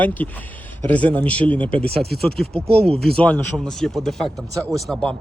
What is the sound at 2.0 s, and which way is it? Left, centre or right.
Speech, centre.